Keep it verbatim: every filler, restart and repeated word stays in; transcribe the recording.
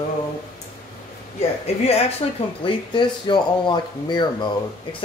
So, yeah, if you actually complete this, you'll unlock mirror mode. Except